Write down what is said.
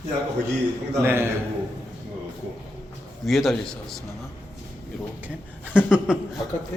이 아까 거기 성당 네. 내부 것 같고 위에 달려 있었으려나? 이렇게. 바깥에.